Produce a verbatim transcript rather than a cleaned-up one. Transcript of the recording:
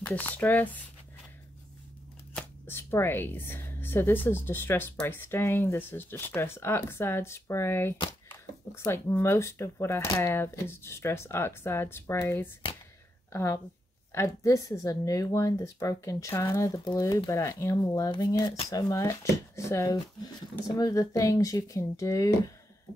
Distress sprays. So this is Distress Spray Stain. This is Distress Oxide Spray. Looks like most of what I have is Distress Oxide sprays. Um, I, this is a new one, this Broken China, the blue, but I am loving it so much. So some of the things you can do.